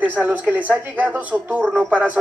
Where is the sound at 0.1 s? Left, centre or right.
Right.